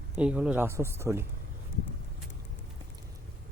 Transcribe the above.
এই হলো রাসস্থলী।